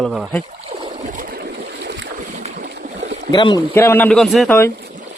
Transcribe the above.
গ্রামের নাম কোনছে তাই?